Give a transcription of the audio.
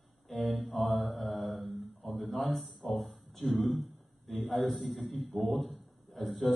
And on the 9th of June, the IOC Executive Board has just